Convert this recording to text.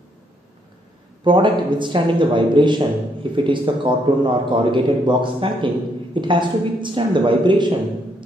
Product withstanding the vibration. If it is the carton or corrugated box packing, it has to withstand the vibration.